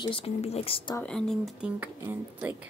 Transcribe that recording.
Just gonna be like, stop ending the thing and like.